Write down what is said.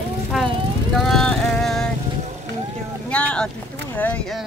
Cho tus nyab tus tub.